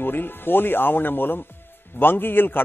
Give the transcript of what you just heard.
ஊரில் போலி ஆவணம் மூலம் வங்கியில்.